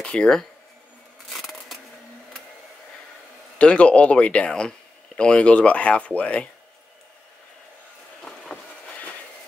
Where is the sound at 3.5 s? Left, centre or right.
Left.